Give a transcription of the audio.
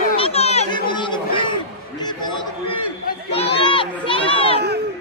Come on!